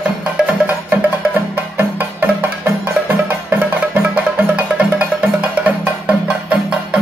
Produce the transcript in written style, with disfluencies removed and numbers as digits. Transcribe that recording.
(no speech)